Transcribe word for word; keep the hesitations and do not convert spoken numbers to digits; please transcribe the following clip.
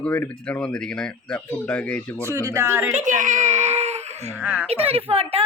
മേടിപ്പിച്ചിട്ടാണ് വന്നിരിക്കണേ. ഫുഡൊക്കെ കഴിച്ച് പുറത്തുനിന്ന്. ചുരിദാർ എടുത്തു. ആ. ഇതൊരു ഫോട്ടോ.